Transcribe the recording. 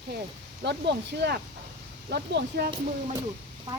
เค ลดบ่วงเชือก ลดบ่วงเชือกมือมาอยู่ใต้